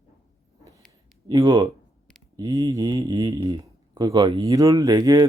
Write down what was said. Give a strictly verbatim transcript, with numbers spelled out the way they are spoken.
이거 이, 이, 이, 이. 그러니까 이를 네 개.